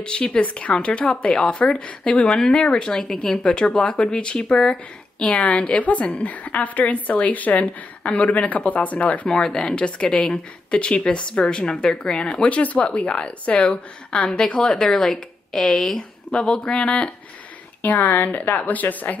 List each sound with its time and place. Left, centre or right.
0.0 s a woman's voice: centre
9.3 s a woman's voice: centre
17.8 s a woman's voice: left